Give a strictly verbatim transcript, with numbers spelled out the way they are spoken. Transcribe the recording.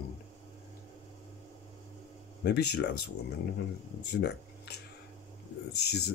Maybe she loves women, you know. She's.